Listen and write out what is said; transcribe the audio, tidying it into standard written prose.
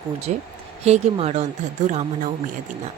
ಪೂಜೆ ಹೇಗೆ ಮಾಡುವಂತಹದ್ದು ರಾಮನವಮಿಯ ದಿನ.